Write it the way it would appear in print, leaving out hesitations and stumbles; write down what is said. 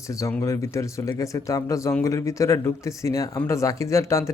জঙ্গলের ভিতরে চলে গেছে। তো আমরা জঙ্গলের ভিতরে ঢুকতেছি না, আমরা জাকি জাল টানতে।